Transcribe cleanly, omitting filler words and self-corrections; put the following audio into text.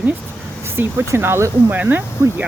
Всі починали у мене кур'єр.